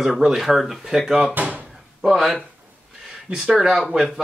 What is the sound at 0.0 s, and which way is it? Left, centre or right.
Speech, centre.